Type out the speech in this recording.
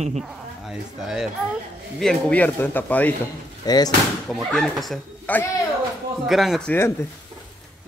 Ahí está él. Bien cubierto, tapadito. Eso, como tiene que ser. ¡Ay! Gran accidente.